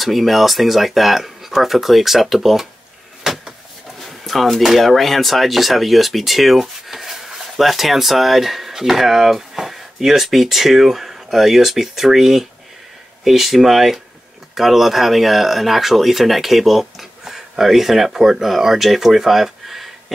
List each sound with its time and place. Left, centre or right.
0.0 s speech: centre
3.3 s a sound: centre
4.0 s speech: centre